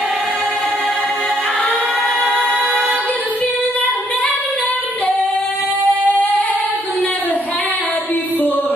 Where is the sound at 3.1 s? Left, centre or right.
Left.